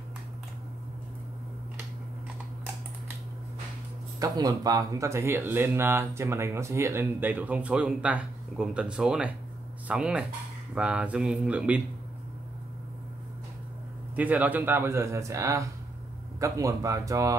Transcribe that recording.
Cấp nguồn vào chúng ta sẽ hiện lên trên màn hình, nó sẽ hiện lên đầy đủ thông số của chúng ta, gồm tần số này, sóng này và dung lượng pin. Tiếp theo đó chúng ta bây giờ sẽ cấp nguồn vào cho.